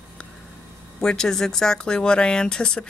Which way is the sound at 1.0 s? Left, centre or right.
Centre.